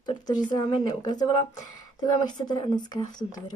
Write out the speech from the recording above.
Protože jsem vám je neukazovala, tak vám chci teda dneska v tomto videu.